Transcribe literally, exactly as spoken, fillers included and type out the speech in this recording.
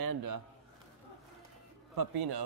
Amanda Pepino.